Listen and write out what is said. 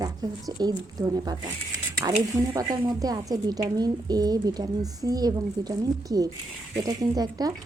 রাখে হচ্ছে এই ধনে পাতা। আর এই ধনে পাতার মধ্যে আছে vitamin A, vitamin C এবং ভিটামিন কে। এটা কিন্তু একটা